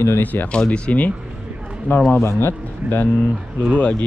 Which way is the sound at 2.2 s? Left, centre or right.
Left.